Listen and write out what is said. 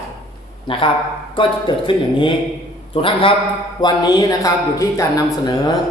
นะครับ ก็จะเกิดขึ้นอย่างนี้ทุกท่านครับ วันนี้นะครับอยู่ที่การนำเสนอ